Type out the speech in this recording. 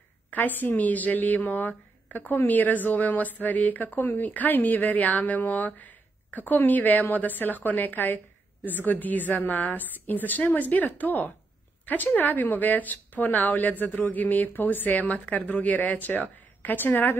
Kaj si mi želimo, kako mi razumemo stvari, kaj mi verjamemo, kako mi vemo, da se lahko nekaj zgodi za nas in začnemo izbirati to. Kaj če ne rabimo več ponavljati za drugimi, povzemati, kar drugi rečejo? Kaj če ne rabimo